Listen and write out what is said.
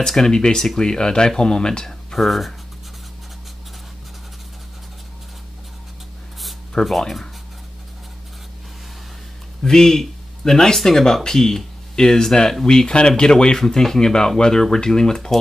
That's going to be basically a dipole moment per volume. The nice thing about P is that we kind of get away from thinking about whether we're dealing with polar